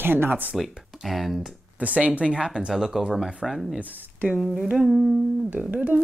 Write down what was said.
Cannot sleep. And the same thing happens. I look over my friend, it's ding, ding, ding, ding, ding.